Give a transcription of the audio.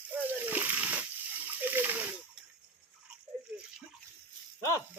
হ্যাঁ।